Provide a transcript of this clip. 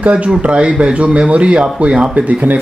का जो ड्राइव है, जो मेमोरी आपको यहाँ पे दिखने।